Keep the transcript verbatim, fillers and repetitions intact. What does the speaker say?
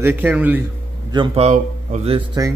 They can't really jump out of this tank.